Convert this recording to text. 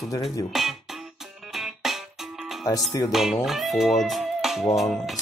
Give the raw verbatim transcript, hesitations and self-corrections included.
To the review. I still don't know, fold one.